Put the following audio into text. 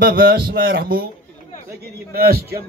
Baba-s, Allah yerḥmu. Tagi d yemma-s, Ǧamal.